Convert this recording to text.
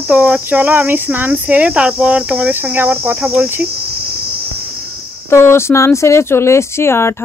তো চলো আমি স্নান সেরে তারপর তোমাদের সঙ্গে আবার কথা বলছি। তো স্নান সেরে চলে এসেছি, আর